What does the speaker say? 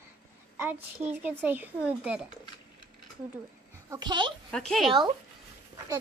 And he's gonna say who did it. Who do it? Okay? Okay. So.